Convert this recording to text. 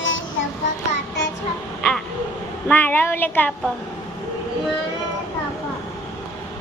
આ મારા ઓલે કાપ.